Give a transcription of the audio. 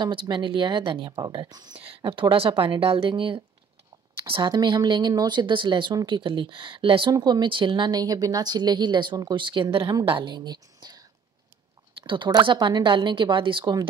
चम्मच मैंने लिया है धनिया पाउडर। अब थोड़ा सा पानी डाल देंगे। साथ में हम लेंगे 9 से 10 लहसुन की कली। लहसुन को हमें छीलना नहीं है, बिना छीले ही लहसुन को इसके अंदर हम डालेंगे। तो थोड़ा सा पानी डालने के बाद इसको हम